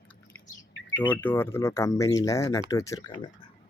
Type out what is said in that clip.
Road ஓரத்தில் ஒரு கம்பெனியில் நட்டு வச்சுருக்காங்க.